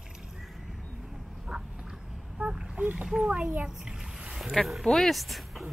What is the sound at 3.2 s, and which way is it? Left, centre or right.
Splash, right.